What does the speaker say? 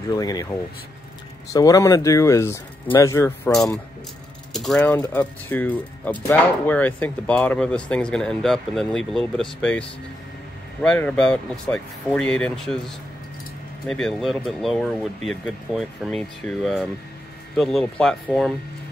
Drilling any holes. So what I'm going to do is measure from the ground up to about where I think the bottom of this thing is going to end up, and then leave a little bit of space right at about, looks like 48 inches, maybe a little bit lower would be a good point for me to build a little platform.